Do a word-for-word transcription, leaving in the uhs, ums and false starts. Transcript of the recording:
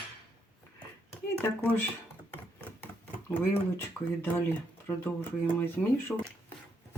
І також вилочкою далі продовжуємо змішувати.